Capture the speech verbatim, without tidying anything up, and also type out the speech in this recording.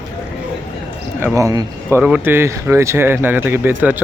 এবং পরবর্তী রয়েছে ঢাকা থেকে বেতুয়া।